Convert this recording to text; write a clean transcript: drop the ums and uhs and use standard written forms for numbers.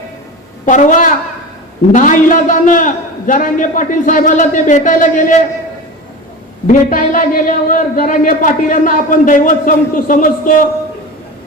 परवा ना इलाजानं जरांगे पाटील साहेबाला ते भेटायला गेले. भेटायला गेल्यावर जरांगे पाटील यांना आपण दैवत समजतो.